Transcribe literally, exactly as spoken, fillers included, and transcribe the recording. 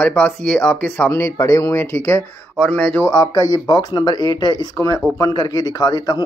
हमारे पास ये आपके सामने पड़े हुए हैं, ठीक है। और मैं जो आपका ये box number eight है इसको मैं ओपन करके दिखा देता हूँ।